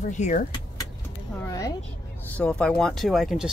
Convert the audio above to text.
Over here. All right. So if I want to, I can just